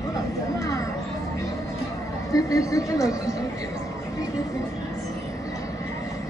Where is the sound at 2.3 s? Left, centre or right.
Left.